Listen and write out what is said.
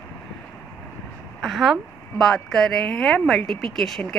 हम बात कर रहे हैं मल्टीप्लिकेशन के।